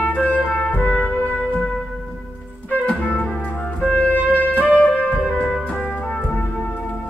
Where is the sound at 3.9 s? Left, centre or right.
Left.